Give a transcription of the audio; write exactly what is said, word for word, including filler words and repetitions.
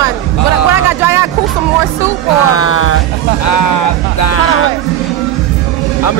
What, I, what I got? Do I got to cook some more soup or? Uh, uh, nah. Hold on, wait. I'm